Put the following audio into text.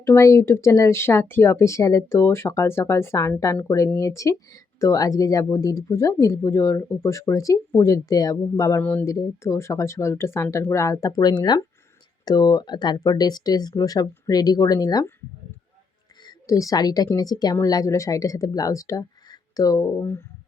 To my YouTube channel Sathi অফিসিয়ালে। তো সকাল সকাল স্নান টান করে নিয়েছি। তো আজকে যাব নীল পুজো, নীল পুজোর উপোস করেছি, পুজো দিতে যাবো বাবার মন্দিরে। তো সকাল সকাল উঠে স্নান টান করে আলতা পরে নিলাম। তো তারপর ড্রেস ট্রেসগুলো সব রেডি করে নিলাম। তো এই শাড়িটা কিনেছি, কেমন লাগছিলো শাড়িটার সাথে ব্লাউজটা। তো।